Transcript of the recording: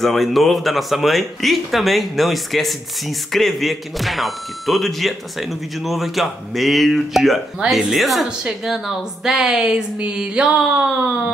Aí novo da nossa mãe. E também não esquece de se inscrever aqui no canal, porque todo dia tá saindo vídeo novo aqui, ó, meio-dia. Nós beleza? Estamos chegando aos 10 milhões.